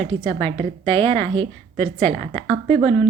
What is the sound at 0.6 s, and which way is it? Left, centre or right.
Speech, right.